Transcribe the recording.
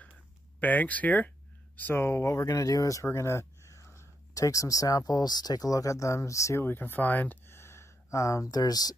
Banks here. So what we're going to do is we're going to take some samples, take a look at them, see what we can find. There's